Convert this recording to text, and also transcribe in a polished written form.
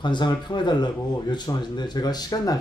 관상을 평해달라고 요청하신데 제가 시간 날.